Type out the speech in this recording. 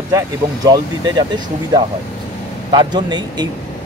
এবং জল দিতে যাতে সুবিধা হয়, তার জন্যেই এই।